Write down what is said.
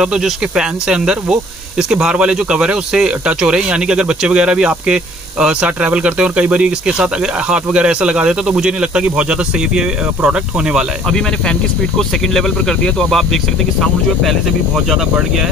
तो जो इसके फैंस है अंदर वो इसके बाहर वाले जो कवर है उससे टच हो रहे हैं, यानी कि अगर बच्चे वगैरह भी आपके साथ ट्रैवल करते हैं और कई बार इसके साथ हाथ वगैरह ऐसा लगा देते हैं तो मुझे नहीं लगता कि बहुत ज़्यादा सेफ ये प्रोडक्ट होने वाला है। अभी मैंने फैन की स्पीड को सेकंड लेवल पर कर दिया, तो अब आप देख सकते हैं कि साउंड जो है पहले से भी बहुत ज़्यादा बढ़ गया है।